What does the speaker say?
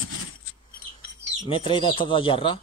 Me he traído estas dos jarras.